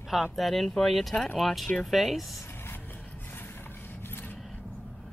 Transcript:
Pop that in for you tight. Watch your face.